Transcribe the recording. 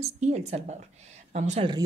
Y El Salvador. Vamos al río.